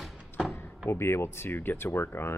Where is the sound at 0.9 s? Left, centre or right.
Left.